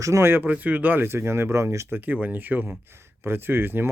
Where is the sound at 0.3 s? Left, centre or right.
Right.